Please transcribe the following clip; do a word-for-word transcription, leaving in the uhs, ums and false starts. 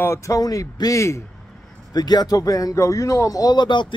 Tony B, the Ghetto Van Gogh. You know I'm all about the